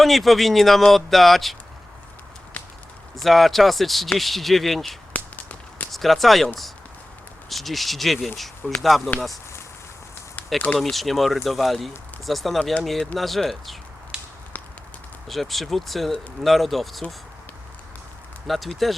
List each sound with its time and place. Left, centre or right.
0.0 s speech: centre
3.2 s speech: centre
5.1 s whip: left
5.9 s speech: centre
7.5 s speech: centre
10.8 s speech: centre
14.1 s a sound: centre
15.3 s speech: centre
18.4 s speech: centre